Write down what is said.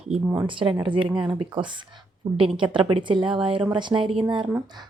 ഈ monster energy ring ആണ്. Because food എനിക്കത്ര പിടിച്ചില്ല, വയറും പ്രശ്നമായിരിക്കുന്ന കാരണം.